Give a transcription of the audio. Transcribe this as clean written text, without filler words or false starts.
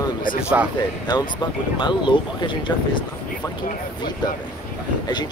É bizarro. Velho, é um dos bagulhos mais loucos que a gente já fez na fucking vida, velho. A gente